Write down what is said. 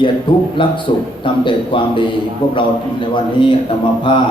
ยดทุกข์รักสุขทำแต่ความดี พวกเราในวันนี้อาตมาภาพ